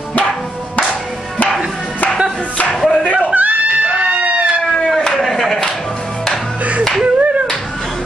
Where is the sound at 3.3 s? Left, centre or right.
Right.